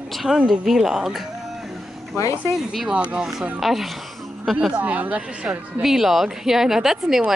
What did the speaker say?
Turn the vlog. Why are you saying vlog all of a sudden? I don't know. That's new. That just started today. Vlog. Yeah, I know. That's a new one.